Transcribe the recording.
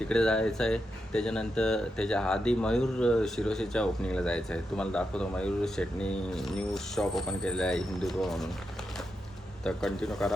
तिकडे जायचं आहे. त्याच्यानंतर त्याच्या आधी मयूर शिरोशीच्या ओपनिंगला जायचं आहे. तुम्हाला दाखवतो, मयूर शेटनी new shop open केलेलं आहे हिंदुत्व म्हणून. तर कंटिन्यू करा.